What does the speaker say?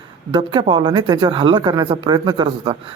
दबक्या पावलाने त्यांच्यावर हल्ला करण्याचा प्रयत्न करत होता.